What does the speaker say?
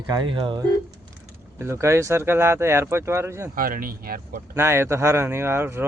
કઈ હવે પેલું કયું સર્કલ? આ તો એરપોર્ટ વાળું છે ને? હરણી એરપોર્ટ. ના, એ તો હરણી વાળું.